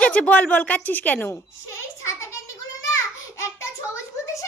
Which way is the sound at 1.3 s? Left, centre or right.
Left.